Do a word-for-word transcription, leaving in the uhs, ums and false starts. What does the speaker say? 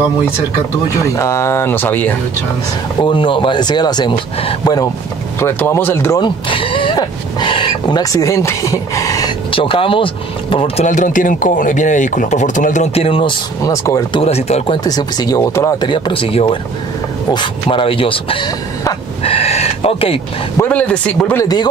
Muy cerca tuyo y Ah, no sabía. Dio chance. Uno, enseguida lo hacemos. Bueno, retomamos el dron. Un accidente. Chocamos. Por fortuna el dron tiene un co-, viene vehículo. Por fortuna el dron tiene unos, unas coberturas y todo el cuento y se siguió, botó la batería, pero siguió, bueno. Uf, maravilloso. Ok, vuelve les deci-, vuelve les digo.